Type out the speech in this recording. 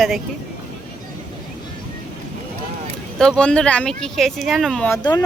দেখি। তো বন্ধুরা আমি কি খেয়েছি জানো? মদন।